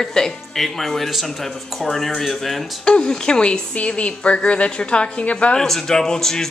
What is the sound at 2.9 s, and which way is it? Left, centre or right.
A woman's voice, centre.